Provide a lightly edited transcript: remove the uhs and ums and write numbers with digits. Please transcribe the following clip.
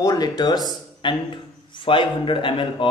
4 liters and 500 ml.